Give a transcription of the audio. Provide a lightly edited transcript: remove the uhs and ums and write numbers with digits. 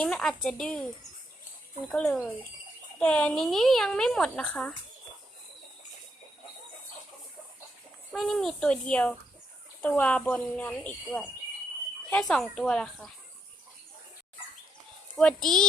มันอาจจะดื้อ มันก็เลย แต่ในนี้ยังไม่หมดนะคะ ไม่ได้มีตัวเดียว ตัวบนนั้นอีกด้วย แค่สองตัวละค่ะหวัดดี